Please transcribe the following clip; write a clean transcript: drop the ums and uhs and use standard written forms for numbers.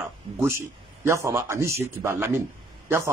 Gauche, i y'a faamu, ani Jekiba Lamine, i y'a faamu.